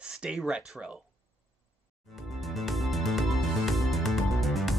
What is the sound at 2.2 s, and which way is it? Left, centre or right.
Music, centre.